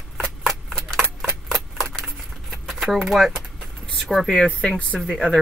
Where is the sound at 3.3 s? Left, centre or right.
Centre.